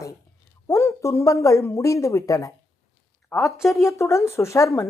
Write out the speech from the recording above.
உன் துன்பங்கள் முடிந்துவிட்டன. ஆச்சரியத்துடன் சுஷர்மன்